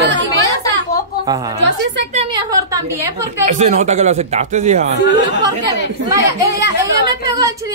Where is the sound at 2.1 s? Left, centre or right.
Centre.